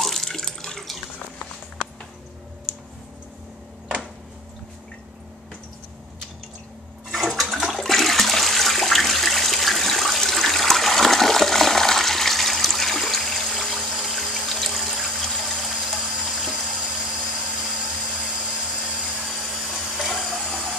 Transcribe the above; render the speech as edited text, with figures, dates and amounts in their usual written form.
(no speech)